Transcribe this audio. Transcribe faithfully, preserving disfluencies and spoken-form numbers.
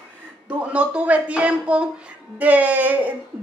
No tuve tiempo de...